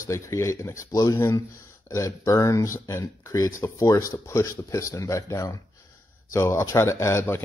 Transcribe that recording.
They create an explosion that burns and creates the force to push the piston back down. So I'll try to add like